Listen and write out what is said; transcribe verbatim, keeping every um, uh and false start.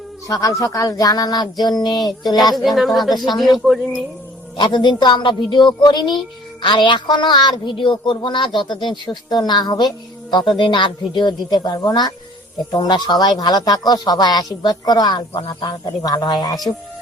সকাল সকাল জানানোর জন্য চলে আসলাম তোমাদের সামনে। করিনি। এতদিন তো আমরা ভিডিও করিনি, আর এখনো আর ভিডিও করব না, যতদিন সুস্থ না হবে ততদিন আর ভিডিও দিতে পারবো না। তো তোমরা সবাই ভালো থাকো, সবাই আশীর্বাদ করো আলপনা তাড়াতাড়ি ভালো হয়ে আসুক।